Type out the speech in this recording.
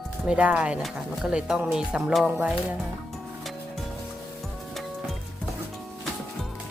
ไม่ได้นะคะ มันก็เลยต้องมีสำรองไว้นะคะ